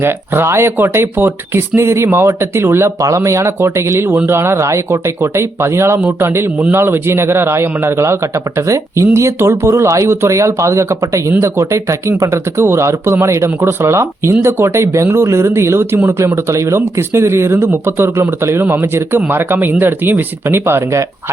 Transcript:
Rayakottai board. Krishnagiri மாவட்டத்தில் உள்ள பழமையான கோட்டைகளில் ஒன்றான ராயக்கோட்டை கோட்டை 14ஆம் நூற்றாண்டில் முன்னாள் விஜயநகர ராய மன்னர்களால் கட்டப்பட்டது. இந்திய தொல்பொருள் ஆய்வுத்துறையால் பாதுகாக்கப்பட்ட இந்த கோட்டை ட்ரக்கிங் பண்றதுக்கு ஒரு அற்புதமான இடம் கூட சொல்லலாம். இந்த கோட்டை பெங்களூர்ல இருந்து 73 கிலோமீட்டர் தொலைவிலும் கிருஷ்ணகிரியிலிருந்து 31 கிலோமீட்டர் தொலைவிலும் அமைஞ்சிருக்கு. மறக்காம இந்த இடத்தையும் விசிட் பண்ணி பாருங்க.